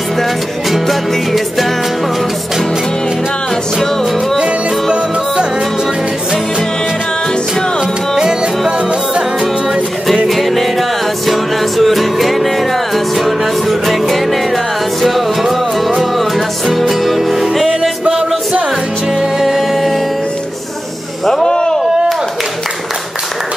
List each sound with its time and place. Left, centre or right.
0.7 s music: centre
8.2 s music: right
10.2 s music: centre
19.4 s music: centre
21.5 s a sound: left